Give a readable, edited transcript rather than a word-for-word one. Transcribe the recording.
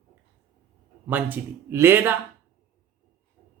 మంచిది. లేదా